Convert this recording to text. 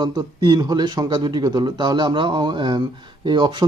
অন্তর 3 হলে সংখ্যা দুটি কত? তাহলে আমরা এই অপশন।